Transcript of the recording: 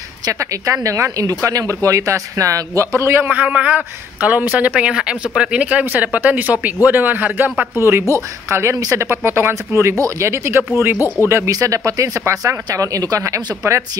Cetak ikan dengan indukan yang berkualitas. Nah, gua perlu yang mahal-mahal. Kalau misalnya pengen HM Super Red ini kalian bisa dapetin di Shopee gua dengan harga 40.000. Kalian bisa dapat potongan 10.000, jadi 30.000 udah bisa dapetin sepasang calon indukan HM Super Red.